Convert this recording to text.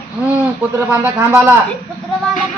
कुत्र बांधा खांबाला. कुत्रं बांधा.